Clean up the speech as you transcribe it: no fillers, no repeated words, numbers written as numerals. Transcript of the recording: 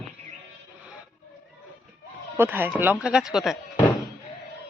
কোথায় লঙ্কা গাছ কোথায়?